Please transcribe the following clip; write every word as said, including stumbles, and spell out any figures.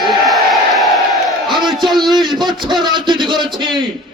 আমি চল্লিশ বছর রাজনীতি করেছি।